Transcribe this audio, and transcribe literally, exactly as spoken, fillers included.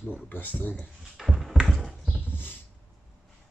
Not the best thing.